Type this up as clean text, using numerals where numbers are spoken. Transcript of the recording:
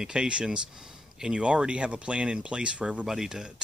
Communications, and you already have a plan in place for everybody to